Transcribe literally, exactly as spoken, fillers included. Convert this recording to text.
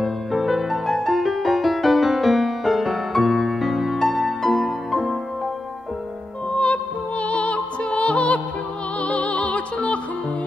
Опять, опять.